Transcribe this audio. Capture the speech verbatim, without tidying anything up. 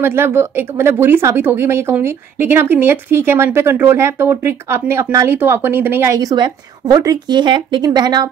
मतलब एक मतलब बुरी साबित होगी मैं ये कहूंगी, लेकिन आपकी नीयत ठीक है, मन पे कंट्रोल है, तो वो ट्रिक आपने अपना ली तो आपको नींद नहीं आएगी सुबह। वो ट्रिक ये है, लेकिन बहना।